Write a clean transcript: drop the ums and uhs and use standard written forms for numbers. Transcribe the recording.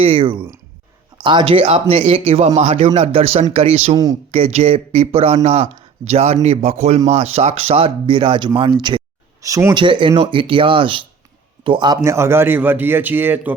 આજે આપને એક એવા મહાદેવના દર્શન કરીશું કે જે પીપળાના ઝાડની બખોલમાં સાક્ષાત બિરાજમાન છે. શું છે એનો ઇતિહાસ? તો આપને અગાડી વધીએ છીએ તો.